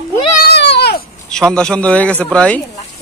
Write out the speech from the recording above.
সন্ধ্যা সন্ধ্যা হয়ে গেছে প্রায়।